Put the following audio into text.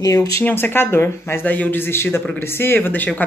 Eu tinha um secador, mas daí eu desisti da progressiva, deixei o cabelo.